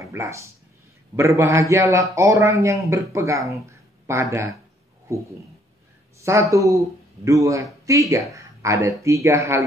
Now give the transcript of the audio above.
Berbahagialah orang yang berpegang pada hukum. 1, 2, 3. Ada tiga hal.